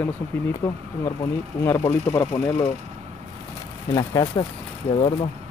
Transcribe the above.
Tenemos un pinito, un arbolito para ponerlo en las casas de adorno.